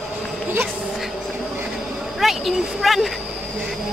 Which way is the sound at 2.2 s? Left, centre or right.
Centre.